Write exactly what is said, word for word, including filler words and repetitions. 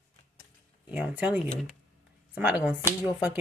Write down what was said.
Yeah, I'm telling you. Somebody gonna send you a fucking